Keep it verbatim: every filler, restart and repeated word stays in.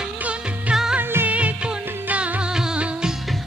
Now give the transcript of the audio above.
లేకున్నా.